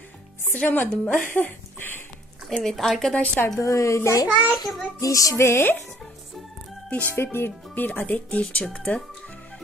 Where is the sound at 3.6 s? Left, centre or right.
Left.